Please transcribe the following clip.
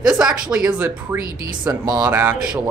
This actually is a pretty decent mod, actually.